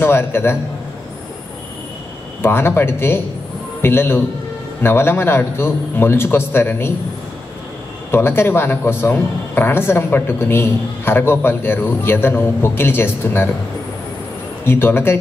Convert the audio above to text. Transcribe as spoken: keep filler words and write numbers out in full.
వారు కదా. వాన పడితే పిల్లలు నవలమలాడుతూ మొలుచుకొస్తారని తొలకరి వాన కోసం ప్రాణసరం పట్టుకుని హరగోపాల్ గారు ఎదను పొక్కిలి చేస్తున్నారు. ఈ తొలకరి.